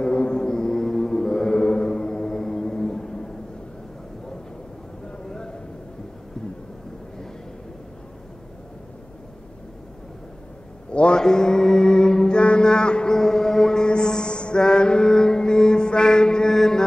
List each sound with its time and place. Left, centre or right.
0.0 s mantra: left
5.2 s a sound: centre
10.9 s mantra: left